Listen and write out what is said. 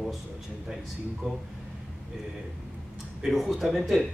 85, pero justamente